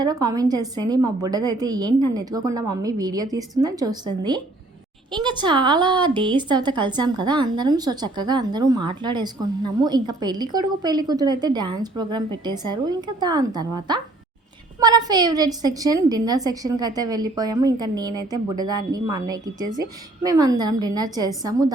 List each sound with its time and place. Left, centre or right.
0.0 s a woman's voice: centre